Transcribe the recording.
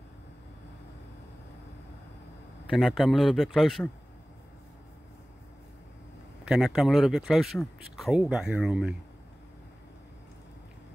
Can I come a little bit closer? Can I come a little bit closer? It's cold out here on me.